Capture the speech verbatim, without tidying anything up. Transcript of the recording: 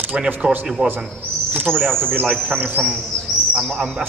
When of course it wasn't. You probably have to be like coming from a, a